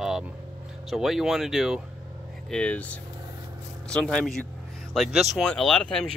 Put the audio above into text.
So what you want to do is, sometimes you, like this one, a lot of times.